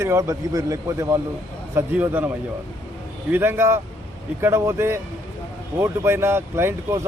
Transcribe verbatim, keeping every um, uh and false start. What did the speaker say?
కాబట్టి బతికిపోయారు, లేకపోతే వాళ్ళు సజీవదహనం అయ్యేవారు. ఈ విధంగా ఇక్కడ పోతే కోర్టు పైన క్లయింట్ కోసం.